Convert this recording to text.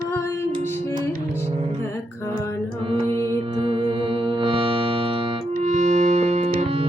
শেষ দেখা নয় তো।